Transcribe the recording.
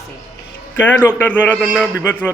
કયા ડૉક્ટર દ્વારા તમને બીભત્સ?